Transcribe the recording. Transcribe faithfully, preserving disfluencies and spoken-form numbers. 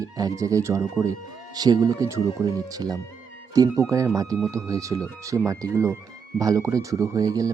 এক জায়গায় জড়ো করে সেগুলোকে ঝুড়ো করে নিচ্ছিলাম। তিন প্রকারের মাটি মতো হয়েছিল। সে মাটিগুলো ভালো করে ঝুড়ো হয়ে গেলে।